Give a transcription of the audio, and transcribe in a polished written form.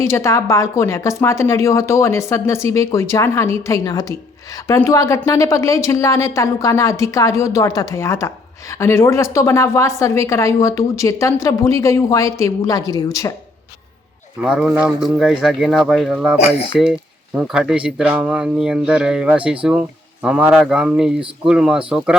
જતા બાળકોને અકસ્માત નડ્યો હતો અને સદનસીબે કોઈ જાનહાનિ થઈ ન હતી. પરંતુ આ ઘટનાને પગલે જિલ્લા અને તાલુકાના અધિકારીઓ દોડતા થયા હતા અને રોડ રસ્તો બનાવવા સર્વે કરાયું હતું, જે તંત્ર ભૂલી ગયું હોય તેવું લાગી રહ્યું છે. મારું નામ ડુંગાઈસા ગેનાભાઈ લલાભાઈ છે. હું ખાટી સીતરામની અંદર રહેવાસી છું. અમારા ગામની સ્કૂલમાં છોકરા.